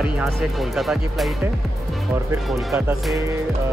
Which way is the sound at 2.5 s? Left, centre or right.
Centre.